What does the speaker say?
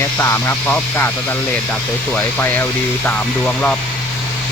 S3 ครับครอบกาดสแตนเลสดัดสวยๆ ไฟ LED 3 ดวงรอบ